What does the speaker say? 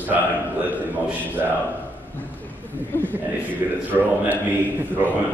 Time, let the emotions out. And if you're going to throw them at me, throw them at